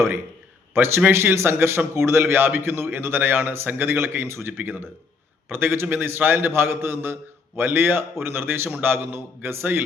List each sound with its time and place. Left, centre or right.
0.7 s a man's voice: right